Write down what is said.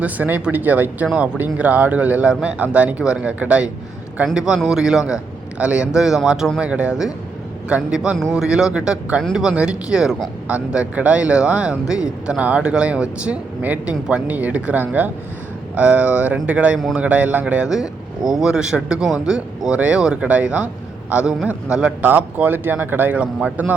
சினை பிடிக்க வைக்கணும் அப்படிங்கிற ஆடுகள் எல்லாருமே அந்த அணிக்கு வருங்க. கிடாய் கண்டிப்பாக 100 கிலோங்க, அதில் எந்த வித மாற்றமுமே கிடையாது. கண்டிப்பாக 100 கிலோ கிட்ட கண்டிப்பாக நெருக்கியே இருக்கும். அந்த கிடாயில் தான் வந்து இத்தனை ஆடுகளையும் வச்சு மேட்டிங் பண்ணி எடுக்கிறாங்க. 2 கிடாய் 3 கிடாய் எல்லாம் கிடையாது. ஒவ்வொரு ஷெட்டுக்கும் வந்து ஒரே ஒரு கிடாய் தான். அதுவுமே நல்ல டாப் குவாலிட்டியான கிடாய்களை மட்டும்தான்.